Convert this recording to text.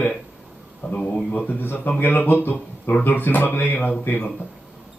ಅದು ಇವತ್ತಿನ ದಿವಸ ತಮಗೆಲ್ಲ ಗೊತ್ತು, ದೊಡ್ಡ ದೊಡ್ಡ ಸಿನಿಮಾಗಳೇ ಏನಾಗುತ್ತೆ ಏನು ಅಂತ.